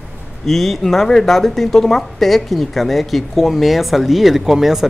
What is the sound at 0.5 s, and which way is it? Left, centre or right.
Speech, centre.